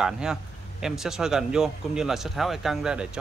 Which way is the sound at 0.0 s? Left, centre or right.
Centre.